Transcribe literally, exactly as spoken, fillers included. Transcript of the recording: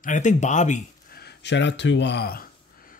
And I think Bobby, shout out to uh,